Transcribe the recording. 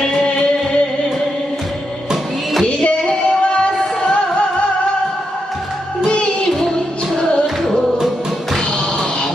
이제 와서 뉘우쳐도.